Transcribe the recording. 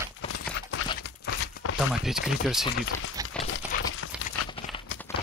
Там опять крипер сидит.